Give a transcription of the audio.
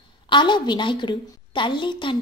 అలా వినాయకుడు తల్లి తండ్రి.